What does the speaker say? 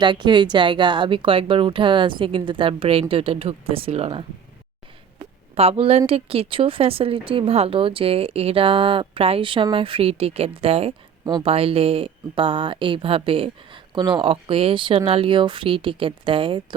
রাখি ওই জায়গা। আমি কয়েকবার উঠা আছি, কিন্তু তার ব্রেনটা ওইটা ঢুকতেছিল না। বাবুল্যান্ডে কিছু ফ্যাসিলিটি ভালো যে এরা প্রায় সময় ফ্রি টিকিট দেয় মোবাইলে বা এইভাবে কোনো অকেশনালিও ফ্রি টিকিট দেয়। তো।